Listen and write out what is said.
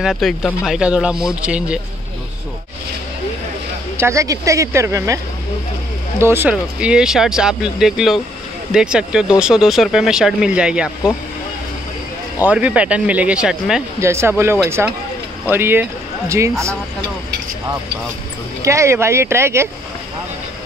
ना तो एकदम भाई का थोड़ा मूड चेंज है। चाचा, कितने कितने रुपए में? 200 रुपये। ये शर्ट्स आप देख लो, देख सकते हो, 200-200 रुपये में शर्ट मिल जाएगी आपको। और भी पैटर्न मिलेंगे शर्ट में, जैसा बोलो वैसा। और ये जीन्स क्या है ये भाई? ये ट्रैक है।